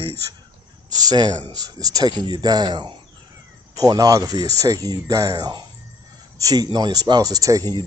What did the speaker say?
Sins is taking you down. Pornography is taking you down. Cheating on your spouse is taking you